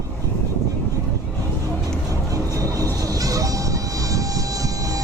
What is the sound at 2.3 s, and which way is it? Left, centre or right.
Music, right.